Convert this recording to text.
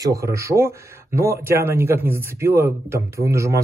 Все хорошо, но тебя она никак не зацепила, там, твою ножеманскую.